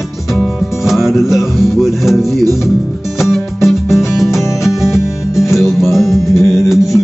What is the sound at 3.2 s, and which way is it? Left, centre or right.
Music, centre.